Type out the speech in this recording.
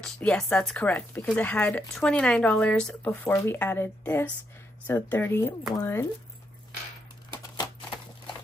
Yes, that's correct, because it had $29 before we added this. So 31.